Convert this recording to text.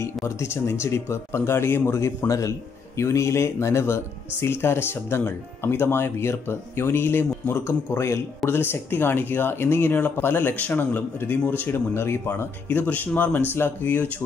വർദ്ധിച്ച നെഞ്ചിടിപ്പ്, പങ്കാളിയെ മുറുകെ പുണരൽ, യോനിയിലെ നനവ്, സീൽക്കാര ശബ്ദങ്ങൾ, അമിതമായ വിയർപ്പ്, യോനിയിലെ മുറുക്കം കുറയൽ, കൂടുതൽ ശക്തി കാണിക്കുക എന്നിങ്ങനെയുള്ള പല ലക്ഷണങ്ങളും രതിമൂർച്ചയുടെ മുന്നറിയിപ്പാണ്. ഇത് പുരുഷന്മാർ മനസ്സിലാക്കുകയോ